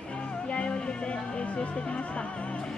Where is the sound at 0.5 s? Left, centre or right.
Left.